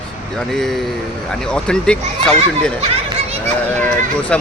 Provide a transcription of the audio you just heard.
आणि आणि authentic south Indian आहे डोसा.